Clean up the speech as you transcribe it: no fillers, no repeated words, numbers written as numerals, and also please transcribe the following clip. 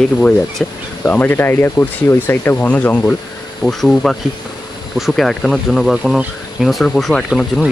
Lake বয়ে যাচ্ছে। তো আমরা যেটা আইডিয়া করছি, ওই সাইডটা ঘন জঙ্গল, পশু পাখি, পশুকে আটকানোর জন্য বা কোনো হিংস্র পশু আটকানোর জন্য।